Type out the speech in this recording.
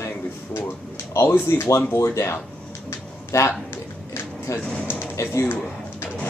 Before, always leave one board down. That, because if you.